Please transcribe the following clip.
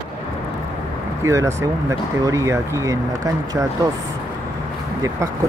Partido de la segunda categoría aquí en la cancha 2 de Pasco.